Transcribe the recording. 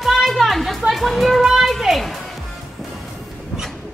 Thighs on, just like when you're rising.